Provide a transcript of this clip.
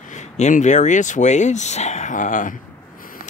In various ways.